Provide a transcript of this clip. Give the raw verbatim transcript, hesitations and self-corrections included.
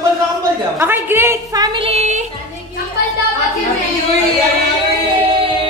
Kambal daw. Okay, great family! Kambal dapat. Happy New Year!